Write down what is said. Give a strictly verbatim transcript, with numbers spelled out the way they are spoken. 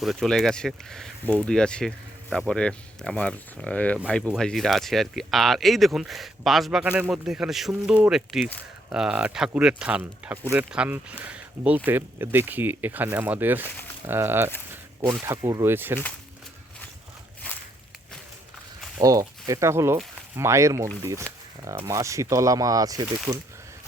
করে চলে গেছে, বৌদি আছে, তারপরে আমার ভাইপো ভাইজিরা আছে আর কি। আর এই দেখুন বাঁশবাগানের মধ্যে এখানে সুন্দর একটি ঠাকুরের থান। ঠাকুরের থান বলতে দেখি এখানে আমাদের কোন ঠাকুর রয়েছেন। ও, এটা হলো মায়ের মন্দির, মা শীতলা মা আছে দেখুন।